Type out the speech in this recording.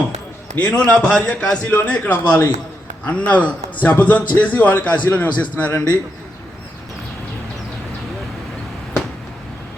నేను నా భార్య కాశీలోనే ఇక్కడ అవ్వాలి అన్న శపథం చేసి వాళ్ళు కాశీలో నివసిస్తున్నారండి.